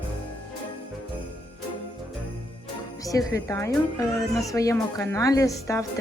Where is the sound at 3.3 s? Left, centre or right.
Centre.